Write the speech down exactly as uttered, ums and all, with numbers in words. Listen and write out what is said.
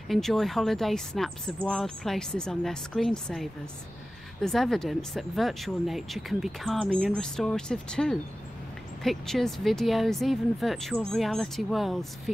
Enjoy holiday snaps of wild places on their screensavers. There's evidence that virtual nature can be calming and restorative too. Pictures, videos, even virtual reality worlds.